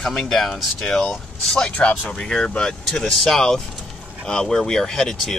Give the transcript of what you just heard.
Coming down still. Slight drops over here, but to the south, where we are headed to,